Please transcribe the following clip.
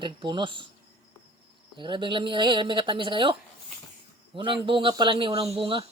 Punos. Grabe ang lami kayo, lami katamis kayo. Unang bunga pa lang ni, unang bunga.